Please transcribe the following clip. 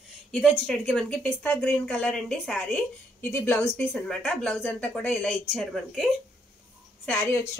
ఇది వచ్చేటప్పటికి మనకి పిస్తా గ్రీన్ కలర్ అండి శారీ. ఇది బ్లౌజ్ పీస్ అనమాట. బ్లౌజ్ అంతా కూడా ఇలా ఇచ్చారు మనకి. శారీ వచ్చి.